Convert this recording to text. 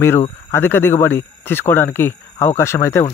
మీరు అధిక దిగుబడి తీసుకోవడానికి అవకాశం అయితే ఉంటుంది.